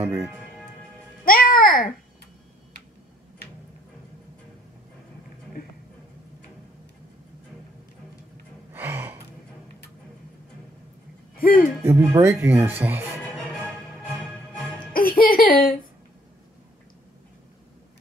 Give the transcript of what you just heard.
There! You'll be breaking yourself. Yes.